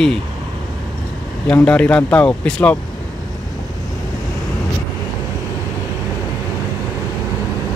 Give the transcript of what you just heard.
Yang dari Rantau, peace love.